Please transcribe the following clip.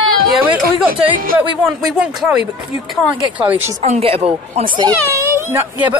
Yeah, we got Duke, but we want Chloe, but you can't get Chloe. She's ungettable, honestly. No, yeah, but.